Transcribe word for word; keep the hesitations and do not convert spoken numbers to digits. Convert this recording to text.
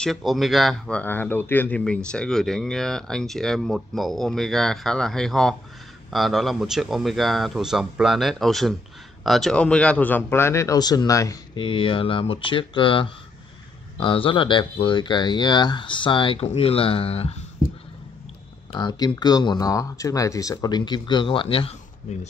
Chiếc Omega và đầu tiên thì mình sẽ gửi đến anh chị em một mẫu Omega khá là hay ho. À, đó là một chiếc Omega thuộc dòng Planet Ocean. À, chiếc Omega thuộc dòng Planet Ocean này thì là một chiếc uh, uh, rất là đẹp với cái size cũng như là uh, kim cương của nó. Chiếc này thì sẽ có đính kim cương các bạn nhé. Mình